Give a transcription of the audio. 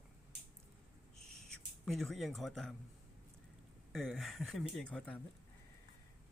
ไม่ดูเอียงคอตาม เออ มีเอียงคอตามด้วย